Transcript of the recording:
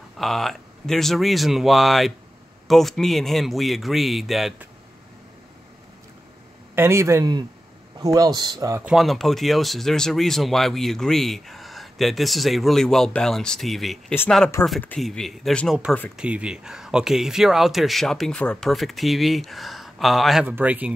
There's a reason why both me and him, we agree that, and even who else, Quantum Apotheosis, there's a reason why we agree that this is a really well-balanced TV. It's not a perfect TV. There's no perfect TV. Okay, if you're out there shopping for a perfect TV, I have a breaking